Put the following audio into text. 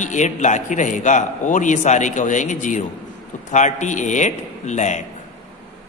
8 लाख ही रहेगा और ये सारे क्या हो जाएंगे? जीरो। तो 38 लाख।